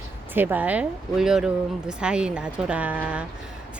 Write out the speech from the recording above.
제발 올여름 무사히 놔줘라.